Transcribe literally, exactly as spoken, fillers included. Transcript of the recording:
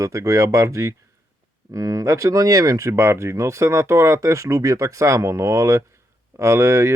Dlatego ja bardziej, mm, znaczy no nie wiem, czy bardziej, no Senatora też lubię tak samo, no ale, ale.